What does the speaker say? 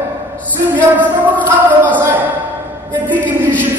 Sümi ye kushou kha lo masai. Ye kikimji shi